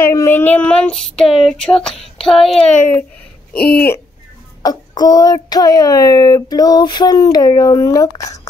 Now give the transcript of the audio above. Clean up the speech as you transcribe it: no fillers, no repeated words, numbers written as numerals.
Mini monster truck tire ih a kawr tire blue fender awmna.